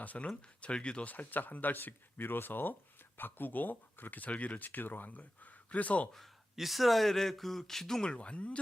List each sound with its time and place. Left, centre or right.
0.0 s speech: left
0.3 s speech: left
1.0 s speech: left
6.6 s speech: centre
8.0 s speech: left